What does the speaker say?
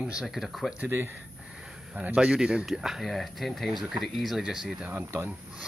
I could have quit today. But you didn't, yeah. Yeah, 10 times we could have easily just said, I'm done.